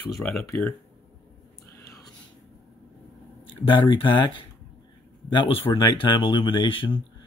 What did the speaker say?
Was right up here. Battery pack. That was for nighttime illumination.